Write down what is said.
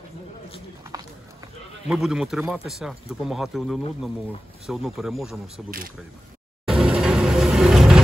Ми будемо триматися, допомагати один одному, все одно переможемо, все буде Україна.